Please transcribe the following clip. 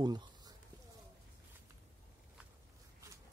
Uno.